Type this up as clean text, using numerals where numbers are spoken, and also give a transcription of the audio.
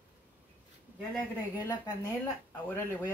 Ya le agregué la canela, ahora le voy